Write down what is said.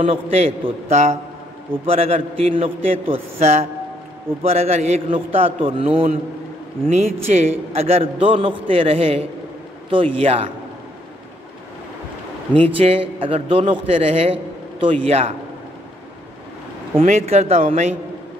नुक्ते तो ता, ऊपर अगर तीन नुक्ते तो सा, ऊपर अगर एक नुक्ता तो नून, नीचे अगर दो नुक्ते रहे तो या, नीचे अगर दो नुक्ते रहे तो या। उम्मीद करता हूँ मैं।